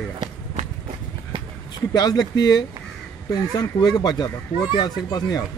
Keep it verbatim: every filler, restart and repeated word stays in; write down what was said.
जिसकी प्यास लगती है तो इंसान कुएं के पास जाता, कुएं प्यासे के पास नहीं आता।